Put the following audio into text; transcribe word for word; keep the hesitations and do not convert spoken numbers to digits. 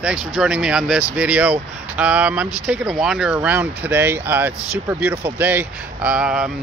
Thanks for joining me on this video. Um, I'm just taking a wander around today. Uh, it's a super beautiful day. Um,